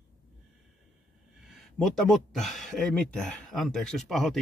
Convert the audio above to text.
Mutta ei mitään. Anteeksi, jos pahoitin.